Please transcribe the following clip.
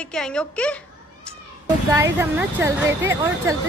लेके आएंगे। ओके तो गाइस हम ना चल रहे थे और चलते।